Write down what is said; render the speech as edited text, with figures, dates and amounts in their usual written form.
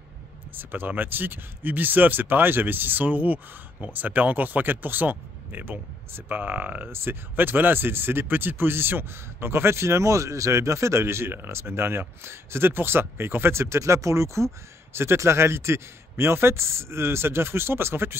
C'est pas dramatique. Ubisoft, c'est pareil, j'avais 600 euros. Bon, ça perd encore 3-4%. Mais bon, c'est pas. En fait, voilà, c'est des petites positions. Donc en fait, finalement, j'avais bien fait d'alléger la semaine dernière. C'est peut-être pour ça. Et qu'en fait, c'est peut-être là pour le coup, c'est peut-être la réalité. Mais en fait, ça devient frustrant parce qu'en fait, tu